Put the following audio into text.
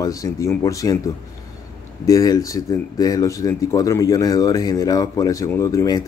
61% desde los 74 millones de dólares generados por el segundo trimestre.